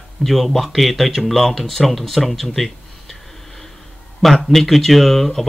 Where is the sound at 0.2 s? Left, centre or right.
Centre.